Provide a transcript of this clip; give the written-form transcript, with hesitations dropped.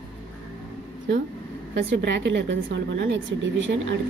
So first ப்ராக்கெட்டில் இருக்கிறத solve பண்ணோம். நெக்ஸ்ட் டிவிஷன், அடுத்து.